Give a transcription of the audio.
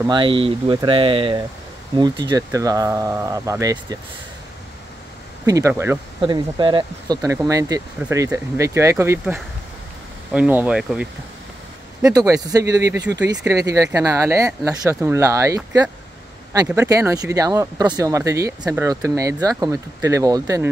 Ormai 2-3 multijet va bestia. Quindi per quello, fatemi sapere sotto nei commenti, preferite il vecchio Ecovip o il nuovo Ecovip. Detto questo, se il video vi è piaciuto iscrivetevi al canale, lasciate un like, anche perché noi ci vediamo il prossimo martedì, sempre alle 8:30, come tutte le volte.